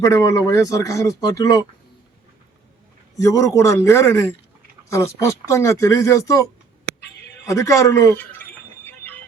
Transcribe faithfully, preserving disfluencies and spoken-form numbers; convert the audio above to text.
పడే వాళ్ళు వైఎస్ఆర్ కాంగ్రెస్ పార్టీలో ఎవరు కూడా లేరని చాలా స్పష్టంగా తెలియజేస్తూ, అధికారులు.